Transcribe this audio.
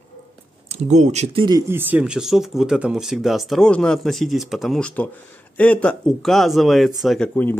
Go 4 и 7 часов. К вот этому всегда осторожно относитесь, потому что это указывается какой-нибудь.